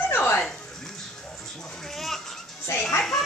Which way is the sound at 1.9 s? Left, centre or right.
Centre.